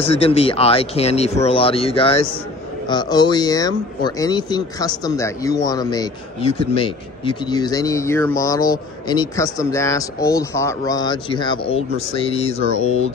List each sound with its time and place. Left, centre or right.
0.0 s speech: centre